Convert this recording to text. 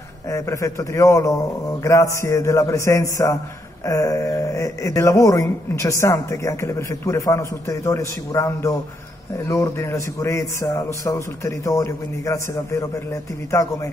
Prefetto Triolo, grazie della presenza e del lavoro incessante che anche le prefetture fanno sul territorio, assicurando l'ordine, la sicurezza, lo Stato sul territorio, quindi grazie davvero per le attività come